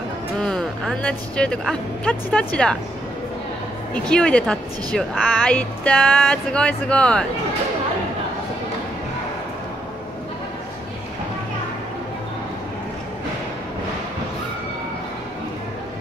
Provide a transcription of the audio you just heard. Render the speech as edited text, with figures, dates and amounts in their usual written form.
うん、あんなちっちゃいとこ、あ、タッチタッチだ。勢いでタッチしよう。あー、いったー。すごいすごい。